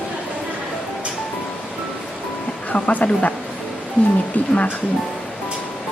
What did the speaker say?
เขาก็จะดูแบบ มีมิติมากขึ้น